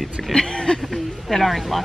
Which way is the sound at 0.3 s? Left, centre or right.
Left.